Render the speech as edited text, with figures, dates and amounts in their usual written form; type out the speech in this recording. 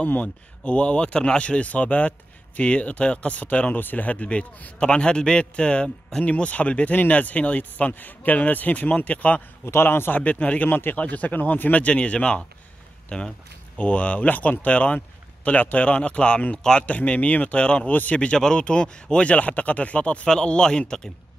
أمهم وأكثر من 10 إصابات في قصف الطيران الروسي لهذا البيت. طبعا هذا البيت هني مو أصحاب البيت، هني نازحين أصلا، كانوا نازحين في منطقة وطالع عن صاحب بيت من هذيك المنطقة، اجوا سكنوا هون في مجن يا جماعة، تمام. ولحقوا الطيران، طلع الطيران اقلع من قاعدة حميميم، من طيران روسيا بجبروته، واجى لحتى قتل 3 أطفال، الله ينتقم.